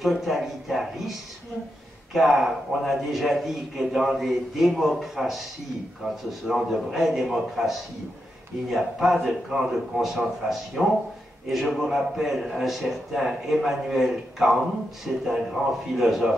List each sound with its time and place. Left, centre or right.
0.0 s a man's voice: centre
2.1 s a man's voice: centre